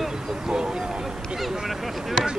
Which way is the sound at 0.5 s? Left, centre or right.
Right.